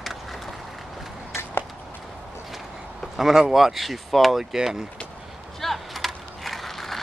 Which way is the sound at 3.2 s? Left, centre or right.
Centre.